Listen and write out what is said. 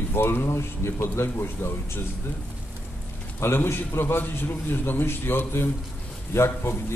Wolność, niepodległość dla ojczyzny, ale musi prowadzić również do myśli o tym, jak powinien.